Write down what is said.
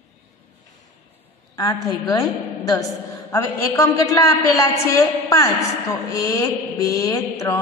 આ થઈ ગઈ 10. હવે એકમ કેટલા આપેલા છે? 5. તો 1, 2, 3.